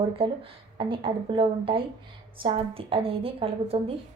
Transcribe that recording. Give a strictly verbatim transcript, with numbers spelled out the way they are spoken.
కోరికలు అన్నీ అదుపులో ఉంటాయి. శాంతి అనేది కలుగుతుంది.